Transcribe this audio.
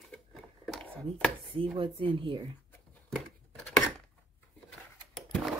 So we can see what's in here.